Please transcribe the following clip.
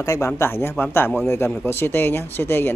Cách bám tải nhé, bám tải mọi người cần phải có CT nhé. CT hiện.